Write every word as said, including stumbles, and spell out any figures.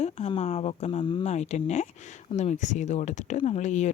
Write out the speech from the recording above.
ആ മാവൊക്കെ നന്നായിട്ട് തന്നെ ഒന്ന് മിക്സ് ചെയ്ത് കൊടുത്തിട്ട് നമ്മൾ ഈ ഒരു.